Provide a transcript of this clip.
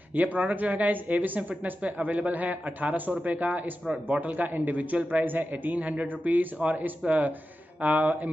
ये प्रोडक्ट जो है गाइस एविसिम फिटनेस पे अवेलेबल है 1800 रुपये का। इस बॉटल का इंडिविजुअल प्राइस है 1800 रुपीज़ और इस